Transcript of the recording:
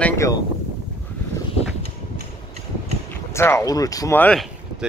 자, 오늘 주말.